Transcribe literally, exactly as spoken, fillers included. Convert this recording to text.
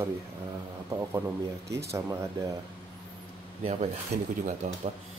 Sorry, uh, apa okonomiyaki sama ada ini apa ya? Ini aku juga nggak tahu apa.